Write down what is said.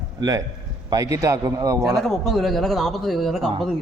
അല്ലേ? പാക്കറ്റാക്കുന്ന ചിലക്ക് 30 kilo, ചിലക്ക് 40 kilo, ചിലക്ക് 50 kilo.